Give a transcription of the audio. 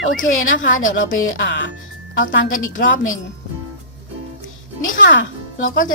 โอเคนะคะ เดี๋ยวเราไปเอาตังค์กันอีกรอบหนึ่ง นี่ค่ะ เราก็จะ